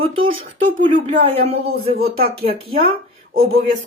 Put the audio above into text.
Отож, хто полюбляє молозиво так, як я, обов'язково.